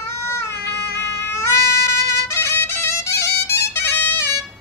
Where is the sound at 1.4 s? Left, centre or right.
Left.